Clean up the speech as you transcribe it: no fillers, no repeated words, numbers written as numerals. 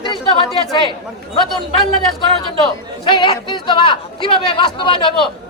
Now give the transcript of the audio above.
31 দফা দিয়েছে নতুন বাংলাদেশ করার জন্য, সেই 31 দফা কিভাবে বাস্তবায়ন হবো?